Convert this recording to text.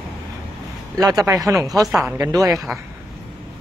เราจะไปถนนข้าวสารกันด้วยค่ะ